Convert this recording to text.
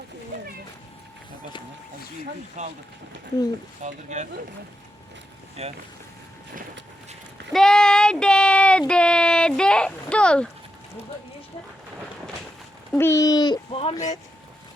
Gel bakayım. Hadi bir, iki, üç, kaldır. Kaldır gel. Gel. D D D D dur. Bir. Muhammed.